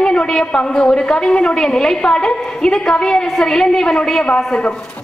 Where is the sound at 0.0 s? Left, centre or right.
Centre.